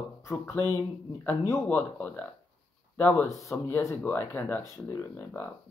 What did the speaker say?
Proclaim a new world order. That was some years ago. I can't actually remember.